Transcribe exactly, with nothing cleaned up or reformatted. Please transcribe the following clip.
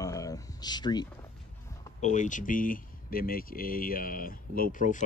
Uh, street O H V. They make a uh, low profile.